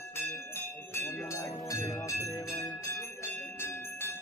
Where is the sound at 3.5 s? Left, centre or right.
Left.